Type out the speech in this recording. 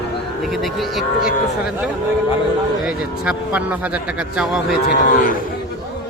দেখি দেখি, একটু একটু সরেন তো। এই যে 56,000 টাকা চাওয়া হয়েছে এটা।